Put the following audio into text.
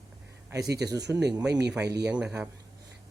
IC 7001 ไม่มีไฟเลี้ยงนะครับ